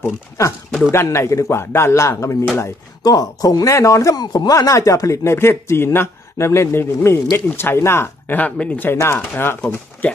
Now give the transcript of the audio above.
ผมอ่ะมาดูด้านในกันดีกว่า ด้านล่างก็ไม่มีอะไร ก็คงแน่นอนครับผมว่าน่าจะผลิตในประเทศจีนนะในเล่นในมี Made in China นะฮะ Made in China นะฮะผมแกะ